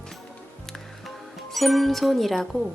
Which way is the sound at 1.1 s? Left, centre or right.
Centre.